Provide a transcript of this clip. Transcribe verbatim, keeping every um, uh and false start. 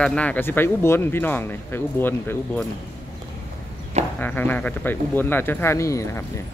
ด้านหน้าก็สิไปอุบลพี่น้องเนี่ยไปอุบลไปอุบล ข้างหน้าก็จะไปอุบลราชธานีนะครับเนี่ย